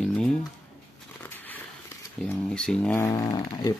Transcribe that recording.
Ini yang isinya ya.